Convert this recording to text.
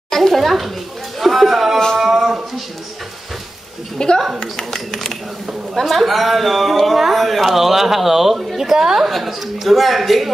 緊佢啦。 Hello。呢個，媽媽。 Hello。 Hello 啦，Hello。 You go。做咩唔影？